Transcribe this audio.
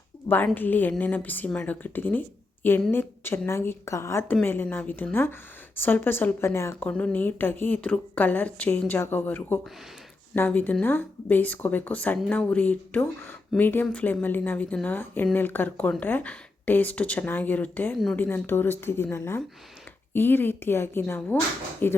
ಬಾಣಲಿ ಎಣ್ಣೆನ ಬಿಸಿ ಮಾಡೋಕ್ಕಿಟ್ಟಿದ್ದೀನಿ. ಎಣ್ಣೆ ಚೆನ್ನಾಗಿ ಕಾದ ಮೇಲೆ ನಾವು ಇದನ್ನು ಸ್ವಲ್ಪ ಸ್ವಲ್ಪನೇ ಹಾಕ್ಕೊಂಡು ನೀಟಾಗಿ ಇದ್ರ ಕಲರ್ ಚೇಂಜ್ ಆಗೋವರೆಗೂ ನಾವು ಇದನ್ನು ಬೇಯಿಸ್ಕೋಬೇಕು. ಸಣ್ಣ ಉರಿ ಇಟ್ಟು ಮೀಡಿಯಮ್ ಫ್ಲೇಮಲ್ಲಿ ನಾವು ಇದನ್ನು ಎಣ್ಣೆಲಿ ಕರ್ಕೊಂಡ್ರೆ ಟೇಸ್ಟು ಚೆನ್ನಾಗಿರುತ್ತೆ. ನೋಡಿ, ನಾನು ತೋರಿಸ್ತಿದ್ದೀನಲ್ಲ, ಈ ರೀತಿಯಾಗಿ ನಾವು ಇದು.